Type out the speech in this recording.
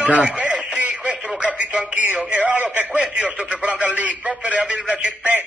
Sì, questo l'ho capito anch'io. E allora per questo io sto telefonando a lei, proprio per avere una certezza.